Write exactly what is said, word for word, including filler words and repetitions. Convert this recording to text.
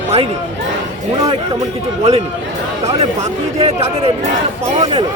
পাইনি, মনে হয় তেমন কিছু বলেনি। তাহলে বাকি যে যাদের এভিডেন্সটা পাওয়া গেল।